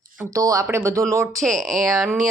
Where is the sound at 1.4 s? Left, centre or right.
Centre.